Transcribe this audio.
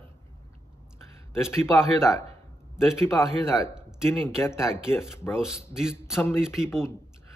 There's people out here that didn't get that gift, bro. Some of these people